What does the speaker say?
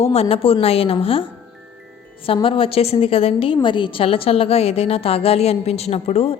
ఓం అన్నపూర్ణాయ నమః. సమ్మర్ వచ్చేసింది కదండి, మరి చల్ల చల్లగా ఏదైనా తాగాలి అనిపించినప్పుడు